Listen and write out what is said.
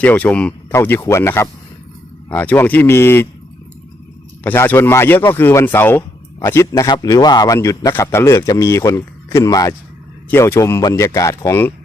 ที่ยวชมเท่าที่ควรนะครับ ช่วงที่มี ประชาชนมาเยอะก็คือวันเสาร์อาทิตย์นะครับ หรือว่าวันหยุดนักขัตฤกษ์จะมีคนขึ้นมาเที่ยวชมบรรยากาศของ